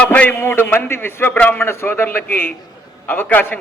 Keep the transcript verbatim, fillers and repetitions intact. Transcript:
యాభై మూడు మంది విశ్వబ్రాహ్మణ సోదరులకి అవకాశం.